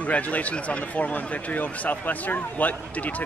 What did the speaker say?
Congratulations on the 4-1 victory over Southwestern. What did you take